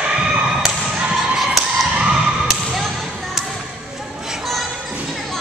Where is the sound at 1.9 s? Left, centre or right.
Centre.